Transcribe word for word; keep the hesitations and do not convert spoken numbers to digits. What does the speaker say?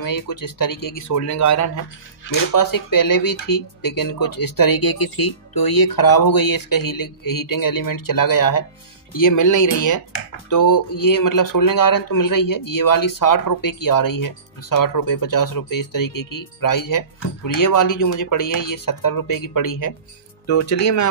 ये कुछ इस तरीके की सोल्डरिंग आयरन है। मेरे पास एक पहले भी थी लेकिन कुछ इस तरीके की थी, तो ये ख़राब हो गई है, इसका हीटिंग एलिमेंट चला गया है, ये मिल नहीं रही है। तो ये मतलब सोल्डरिंग आयरन तो मिल रही है, ये वाली साठ रुपये की आ रही है, साठ रुपये पचास रुपये इस तरीके की प्राइस है। और ये वाली जो मुझे पड़ी है ये सत्तर रुपये की पड़ी है। तो चलिए मैं।